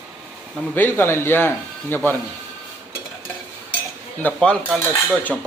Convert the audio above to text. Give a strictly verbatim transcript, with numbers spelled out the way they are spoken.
நம்ம வெயில் காலம் இல்லையா, இங்கே பாருங்கள், இந்த பால் காலைல சுட வச்சோம்.